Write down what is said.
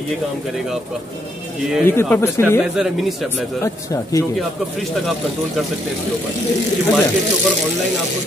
ये काम करेगा आपका। ये किस पर्पस के लिए? स्टेबलाइजर है, मिनी स्टेबलाइजर। अच्छा, ठीक है। जो कि आपका फ्रिज तक आप कंट्रोल कर सकते हैं इसके ऊपर। ये मार्केट के ऊपर ऑनलाइन आपको।